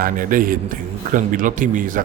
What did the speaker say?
เนี่ยได้เห็นถึงเครื่องบินรบที่มีศัก